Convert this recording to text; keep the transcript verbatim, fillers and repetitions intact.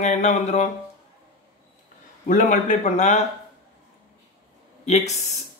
என்ன வந்துடும்? உள்ள மல்டிப்ளை பண்ணால் எக்ஸ்.